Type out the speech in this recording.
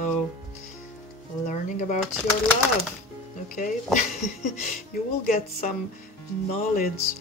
Learning about your love, okay? You will get some knowledge.